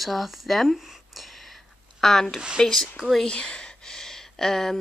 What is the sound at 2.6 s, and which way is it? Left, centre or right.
Speech, left.